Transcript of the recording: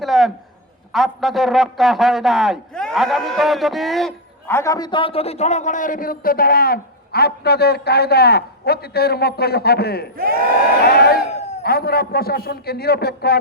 আপনাদের রক্ষা হয় নাই। আগামীতেও যদি জনগণের বিরুদ্ধে দাঁড়ান, আপনাদের কায়দা অতীতের মতোই হবে। তাই আমরা প্রশাসনকে নিরপেক্ষ।